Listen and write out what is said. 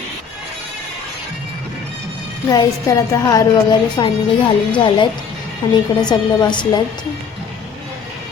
गाईस, तर आता हार वगैरे फायनली घालून झालेत आणि इकडे सगळे बसलेत.